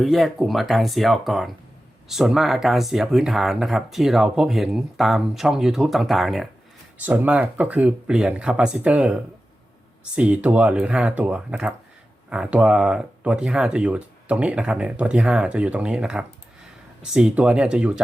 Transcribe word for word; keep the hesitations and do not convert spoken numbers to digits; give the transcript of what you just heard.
แยกกลุ่มอาการเสียออกก่อน ส่วนมากอาการเสียพื้นฐานนะครับ ที่เราพบเห็นตามช่อง YouTube ต่างๆเนี่ย ส่วนมากก็คือเปลี่ยน capacitor สี่ ตัวหรือ ห้า ตัวนะครับตัวตัวที่ ห้า จะอยู่ตรงนี้นะครับเนี่ยตัวที่ ห้า จะอยู่ตรงนี้นะครับ สี่ ตัวเนี่ยจะอยู่